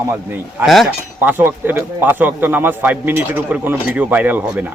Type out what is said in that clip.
নামাজ নেই। হ্যাঁ? পাঁচ ওয়াক্ত নামাজ 5 মিনিটের উপর কোনো ভিডিও ভাইরাল হবে না।